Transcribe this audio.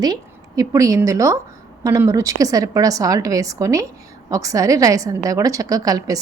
ఇప్పుడు ఇందులో మనం రుచికి సరిపడా సాల్ట్ వేసుకొని ఒకసారి రైస్ అంతా కూడా చక్కగా కలిపేసుకుందాం.